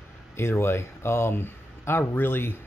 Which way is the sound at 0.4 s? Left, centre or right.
Left.